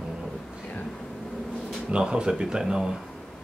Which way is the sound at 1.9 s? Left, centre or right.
Centre.